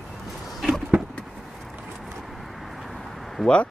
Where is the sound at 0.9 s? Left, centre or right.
Right.